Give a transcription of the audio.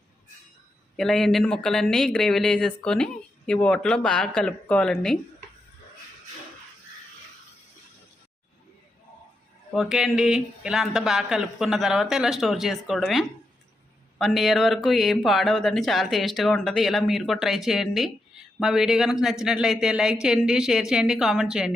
ఇలా ఎండిన ముక్కలన్నీ గ్రేవీలో వేసేసుకొని ఈ ఓటలో బాగా కలుపుకోవాలండి. ఓకే అండి, ఇలా అంతా బాగా కలుపుకున్న తర్వాత ఇలా స్టోర్ చేసుకోవడమే. 1 ఇయర్ వరకు ఏం పాడవదండి, చాలా టేస్ట్గా ఉంటుంది. ఇలా మీరు కూడా ట్రై చేయండి. మా వీడియో కనుక నచ్చినట్లయితే లైక్ చేయండి, షేర్ చేయండి, కామెంట్ చేయండి.